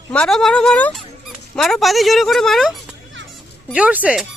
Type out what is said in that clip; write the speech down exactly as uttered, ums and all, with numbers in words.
মারো মারো মারো মারো, পাতে জোরে করে মারো, জোরসে।